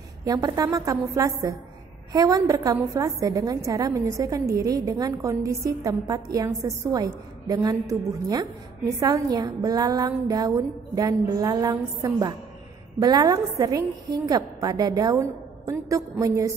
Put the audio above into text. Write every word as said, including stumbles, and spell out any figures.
Yang pertama, kamuflase. Hewan berkamuflase dengan cara menyesuaikan diri dengan kondisi tempat yang sesuai dengan tubuhnya, misalnya belalang daun dan belalang sembah. Belalang sering hinggap pada daun untuk menyesuaikan.